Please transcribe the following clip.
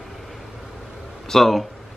So.